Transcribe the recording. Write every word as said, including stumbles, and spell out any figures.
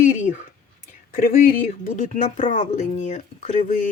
Ріг. Кривий Ріг будуть направлені Кривий.